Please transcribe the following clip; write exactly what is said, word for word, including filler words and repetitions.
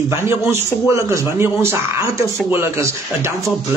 Wanneer ons vrolik is, wanneer ons harte vrolik is, dan verbly.